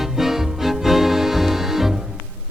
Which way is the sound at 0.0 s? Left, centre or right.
Centre.